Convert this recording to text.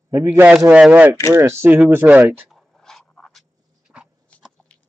Maybe you guys were all right. We're going to see who was right.